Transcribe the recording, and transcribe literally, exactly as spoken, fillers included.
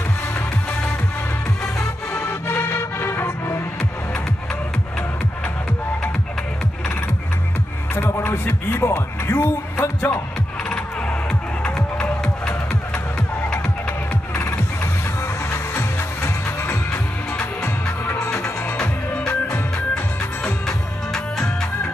참가번호 십이 번 유현정.